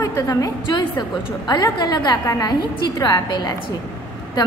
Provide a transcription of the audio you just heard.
હોય તો તમે જોઈ શકો છો, અલગ અલગ આકારના અહીં ચિત્રો આપેલા છે.